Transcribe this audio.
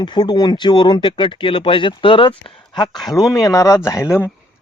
फूट उंचीवरून ते कट केलं पाहिजे, तरच हा खालून येणारा झायलम.